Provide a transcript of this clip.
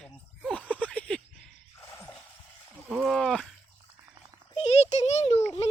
โอ้ย โอ้ พี่จะนี่ดูมัน